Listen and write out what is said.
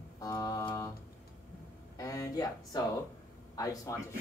And yeah, so I just want to